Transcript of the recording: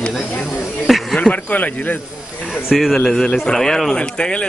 Volvió el barco de la Gillette. Sí, se le extraviaron. Con el TL.